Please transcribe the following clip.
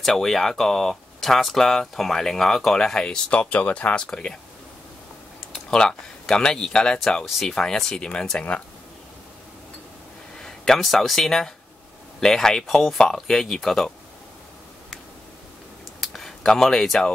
就會有一個 task 啦，同埋另外一個咧係 stop 咗個 task 佢嘅。好啦，咁咧而家咧就示範一次點樣整啦。咁首先呢，你喺 profile 呢一頁嗰度，咁我哋就。